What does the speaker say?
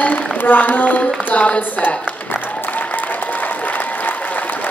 Ronald Daubenspeck.